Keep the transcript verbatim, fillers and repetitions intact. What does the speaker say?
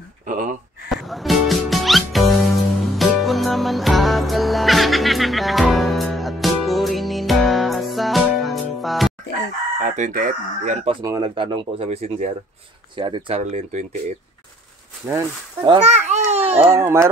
Oo. Hindi ko naman akalain na at di ko rin inaasahan pa. Ah, twenty-eight. Yan po sa mga nagtanong po sa Messenger. Si Ate Charlene, twenty-eight. Yan. Oh. Oh, mayroon.